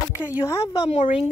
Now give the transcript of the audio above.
Okay, you have a moringa.